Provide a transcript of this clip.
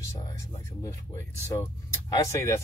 Exercise. I like to lift weights. So I say that's